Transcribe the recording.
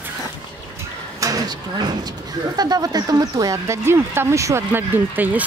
Водички, водички. Ну тогда вот это мы той отдадим. Там еще одна бинта есть.